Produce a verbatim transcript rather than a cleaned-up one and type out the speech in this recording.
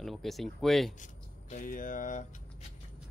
Là một cây sanh quê. Cây uh...